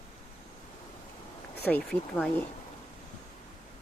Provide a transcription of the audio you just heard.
ใส่ฟิตไว้